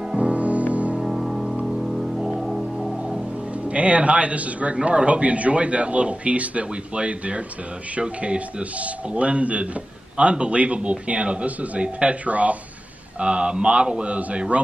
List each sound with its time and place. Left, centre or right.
0.2 s music: right
0.9 s music: centre
3.6 s a man's voice: right